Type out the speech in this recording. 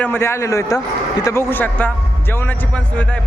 मध्ये आलेलो इथं. इथं बघू शकता, जेवणाची पण सुविधा आहे.